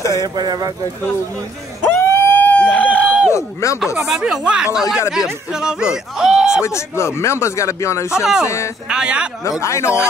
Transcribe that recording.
Everybody about that cool me. Look, members. I'm gonna buy me a watch. Hold on, you gotta be a look. Switch. Look, members gotta be on that. You see what I'm saying? Oh, yeah. No, I ain't no.